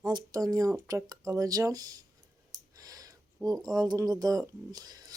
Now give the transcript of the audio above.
Alttan yaprak alacağım. Bu aldığımda da.